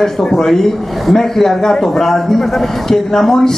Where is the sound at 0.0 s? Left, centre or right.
Centre.